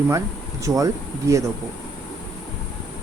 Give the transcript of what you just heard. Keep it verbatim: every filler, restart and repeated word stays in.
পরিমাণ জল দিয়ে দেবো।